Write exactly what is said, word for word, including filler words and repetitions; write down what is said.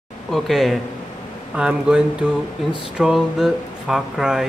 Okay, I'm going to install the Far Cry.